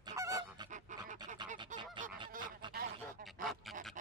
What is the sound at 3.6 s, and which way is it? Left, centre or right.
Dog, centre.